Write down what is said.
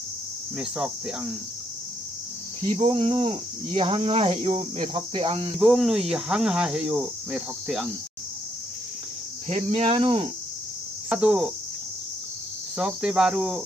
mesokteang. Thibongnu yehangha heyo methokteang. Thibongnu yehangha heyo methokteang. Phepmeanu sado soktebaro.